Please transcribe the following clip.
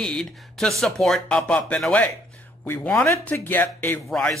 Need to support up, up, and away. We wanted to get a rise.